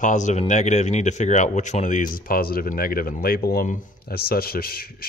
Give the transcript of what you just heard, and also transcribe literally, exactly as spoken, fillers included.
Positive and negative. You need to figure out which one of these is positive and negative and label them as such. There